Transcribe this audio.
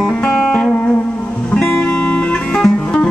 (no speech)